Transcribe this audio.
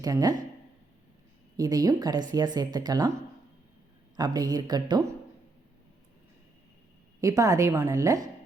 இதையும் கடைசியாக சேர்த்துக்கலாம். அப்படி இருக்கட்டும். இப்போ அதே வாணலில்.